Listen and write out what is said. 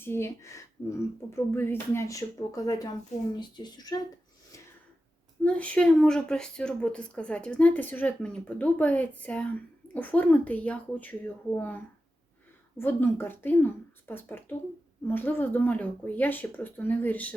Попробую відзняти, щоб показати вам повністю сюжет. Ну, що я можу про цю роботу сказати? Ви знаєте, сюжет мені подобається. Оформити я хочу його в одну картину з паспорту, можливо, з домальовкою. Я ще просто не вирішила.